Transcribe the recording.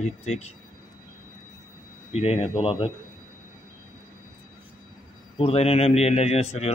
Gittik. Bileğine doladık. Burada en önemli yerleri yine söylüyorum.